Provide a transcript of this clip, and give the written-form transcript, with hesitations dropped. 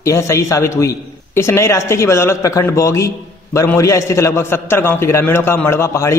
यह सही साबित हुई। इस नए रास्ते की बदौलत प्रखंड बोगी बरमोरिया स्थित लगभग 70 गांव के ग्रामीणों का मड़वा पहाड़ी